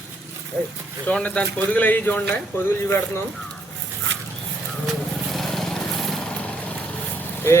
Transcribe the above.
చూడండి దాని పొదుగులు అయ్యి చూడండి, పొదుగులు చూపెడుతున్నాం.